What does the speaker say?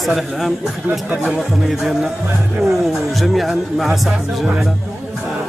الصالح العام وخدمه القضية الوطنية ديالنا، وجميعا مع صاحب الجلاله.